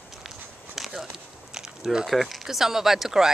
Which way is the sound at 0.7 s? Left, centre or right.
Centre.